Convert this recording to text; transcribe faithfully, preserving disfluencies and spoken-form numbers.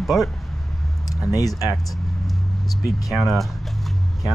Boat, and these act this big counter.